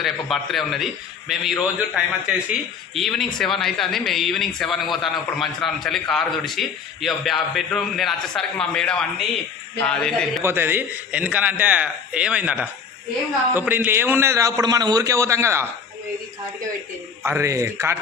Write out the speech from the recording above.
రేపు బర్త్డే ఉన్నది. మేము ఈ రోజు టైం వచ్చేసి ఈవినింగ్ 7 అవుతుంది. మేము ఈవినింగ్ 7 పోతాను. ఇప్పుడు మంచిర్యాల నుంచి వెళ్ళి కారు తుడిచి ఇక బెడ్రూమ్ నేను వచ్చేసరికి మా మేడం అన్నీ అదేంటి అయిపోతుంది. ఎందుకనంటే ఏమైందట ఇప్పుడు ఇంట్లో ఏమున్నది రా? ఇప్పుడు మనం ఊరికే పోతాం కదా. అరే.